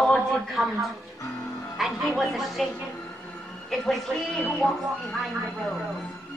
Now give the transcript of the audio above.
Lord did come to me, and he was a shaper. It was he who walks behind the rows.